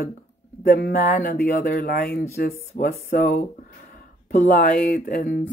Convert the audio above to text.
The man on the other line just was so polite and